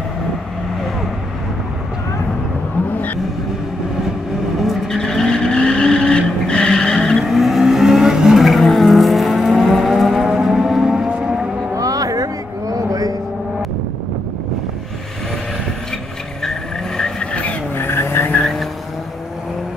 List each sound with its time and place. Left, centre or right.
4.6 s vehicle: centre
7.2 s vehicle: centre
10.3 s civil defense siren: centre
16.4 s vehicle: centre
17.7 s vehicle: left
18.4 s vehicle: centre